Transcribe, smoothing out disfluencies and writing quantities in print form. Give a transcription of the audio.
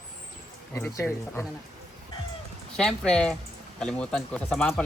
Eh, teacher, pati na na. Siyempre, kalimutan ko, sasamahan pala.